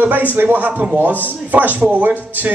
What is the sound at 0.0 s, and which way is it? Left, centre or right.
Speech, right.